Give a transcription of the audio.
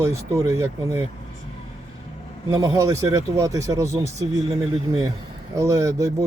Історія, як вони намагалися рятуватися разом з цивільними людьми. Але дай Боже.